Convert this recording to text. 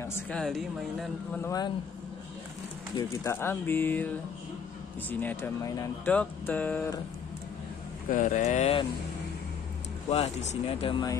Banyak sekali mainan teman-teman. Yuk kita ambil. Di sini ada mainan dokter. Keren. Wah, di sini ada mainan.